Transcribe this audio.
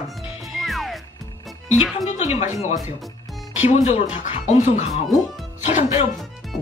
이게 평균적인 맛인 것 같아요. 기본적으로 다 엄청 강하고 설탕 때려 붓고.